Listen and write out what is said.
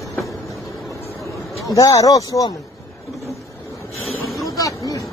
Да, рог сломан.